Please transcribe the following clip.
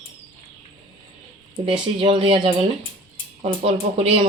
বেশি জল দেওয়া যাবে না, অল্প অল্প করে।